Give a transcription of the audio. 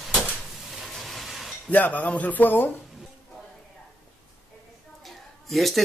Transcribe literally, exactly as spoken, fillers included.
Ya apagamos el fuego. Y este